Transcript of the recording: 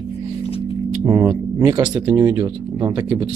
Вот. Мне кажется, это не уйдет. Она так и будет.